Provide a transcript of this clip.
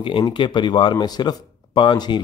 इनके परिवार में सिर्फ 5 ही।